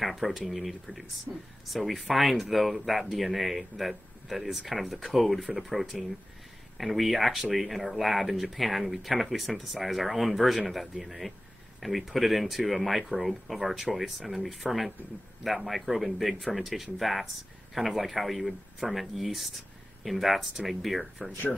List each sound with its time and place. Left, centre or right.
0.0 s speech: centre
1.3 s speech: right
1.7 s speech: centre